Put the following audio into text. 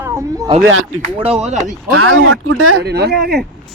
అది యాక్టింగ్. మూడో పోదు అది. కాలు పట్టుకుంటే.